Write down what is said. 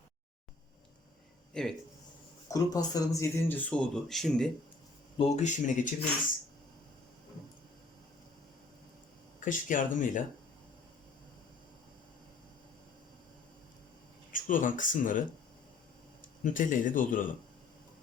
Evet, kuru pastalarımız yeterince soğudu. Şimdi dolgu işlemine geçebiliriz. Kaşık yardımıyla çukur olan kısımları Nutella ile dolduralım.